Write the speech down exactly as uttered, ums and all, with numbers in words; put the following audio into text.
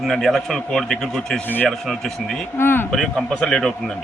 ఉందండి. Election code దగ్గరకు వచ్చేసింది, ఎలక్షన్ వచ్చేసింది. మ్మ్. మరియు కంపల్సరీ లేట్ అవుతుందండి.